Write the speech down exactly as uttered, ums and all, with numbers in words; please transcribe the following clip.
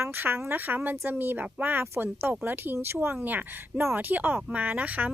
างครั้งนะคะ มันจะมีแบบว่าฝนตกแล้วทิ้งช่วงเนี่ยหน่อที่ออกมานะคะ